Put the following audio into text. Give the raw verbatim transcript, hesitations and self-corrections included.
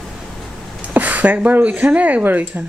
একবার ওইখানে একবার ওইখানে।